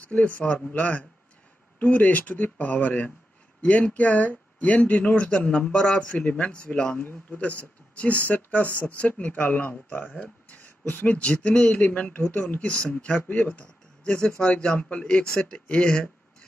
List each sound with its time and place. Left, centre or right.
0.0 s speech: left
7.0 s speech: left